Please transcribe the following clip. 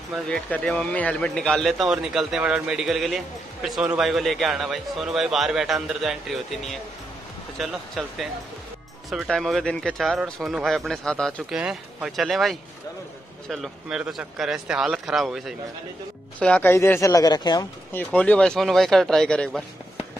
मैं वेट कर रही है मम्मी, हेलमेट निकाल लेता हूँ और निकलते हैं फटाफट मेडिकल के लिए। फिर सोनू भाई को लेके आना भाई, सोनू भाई बाहर बैठा, अंदर तो एंट्री होती नहीं है। तो चलो चलते हैं। सभी टाइम हो गया दिन के 4 और सोनू भाई अपने साथ आ चुके हैं। भाई चलें भाई? चलो, मेरे तो चक्कर है, इससे हालत ख़राब हो गई सही में। तो यहाँ कई देर से लग रखे हैं हम। ये खोलियो भाई, सोनू भाई का ट्राई करें एक बार।